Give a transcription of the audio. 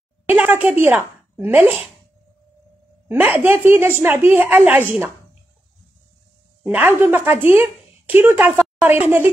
ملعقة كبيرة ملح، ماء دافي نجمع به العجينة. نعاودوا المقادير. كيلو تاع الفرينة هنا.